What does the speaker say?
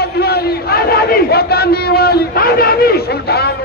वाली आजादी, गांधी वाली आजादी, सुल्तान।